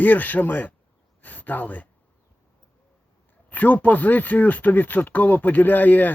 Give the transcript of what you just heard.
Гіршими стали. Цю позицію 100% поділяє.